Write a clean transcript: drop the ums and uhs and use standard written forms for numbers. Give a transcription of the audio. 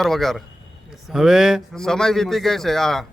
વગર. હવે સમય વીતી ગઈ છે. હા.